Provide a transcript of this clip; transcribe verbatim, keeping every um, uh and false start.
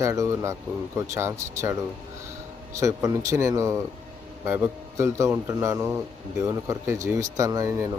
నాకు ఇంకో ఛాన్స్ ఇచ్చాడు. సో ఇప్పటి నుంచి నేను భయభక్తులతో ఉంటున్నాను, దేవుని కొరకే జీవిస్తానని నేను.